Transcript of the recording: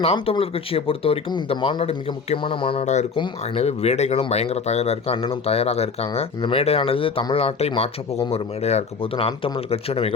நாம் தமிழர் கட்சியை பொறுத்த வரைக்கும் இந்த மாநாடு மிக முக்கியமான மாநாடாக இருக்கும். எனவே மேடைகளும் பயங்கர தயாராக இருக்கு, அண்ணனும் தயாராக இருக்காங்க. இந்த மேடையானது தமிழ்நாட்டை மாற்றப்போகும் ஒரு மேடையாக இருக்க போது நாம் தமிழர் கட்சியோட மிக